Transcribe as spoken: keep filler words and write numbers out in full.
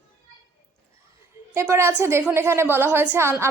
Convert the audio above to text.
এরপরে আছে দেখুন, এখানে বলা হয়েছে।